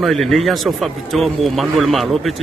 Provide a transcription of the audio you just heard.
I lenei aso faapitoa mo malu o le Malo pe.